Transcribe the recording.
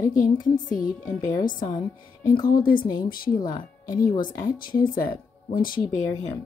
Again conceived and bare a son, and called his name Shelah, and he was at Chezib when she bare him.